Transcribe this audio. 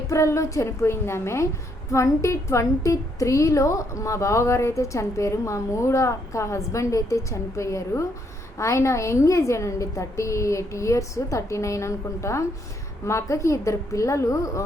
ఏప్రిల్లో చనిపోయింది ఆమె. 2023లో మా బావగారు అయితే చనిపోయారు. మా మూడో అక్క హస్బెండ్ అయితే చనిపోయారు. ఆయన యంగ్ ఏజేనండి, 38 ఇయర్స్, 39 అనుకుంటా. మా అక్కకి ఇద్దరు పిల్లలు.